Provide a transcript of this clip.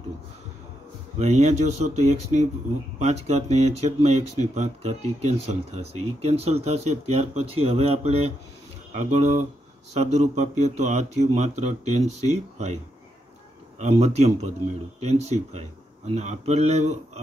હવે અહીંયા જોશો તો એક્સની પાંચ ઘાત ને અહીંયા છેદમાં એક્સની પાંચ ઘાત, એ કેન્સલ થશે. એ કેન્સલ થશે ત્યાર પછી હવે આપણે આગળ સાદુરૂપ આપીએ તો આ થયું માત્ર ten C five. આ મધ્યમ પદ મળ્યું ten C five અને આપણને.